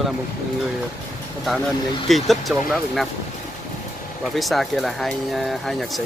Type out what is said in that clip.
Là một người tạo nên những kỳ tích cho bóng đá Việt Nam. Và phía xa kia là hai nhạc sĩ.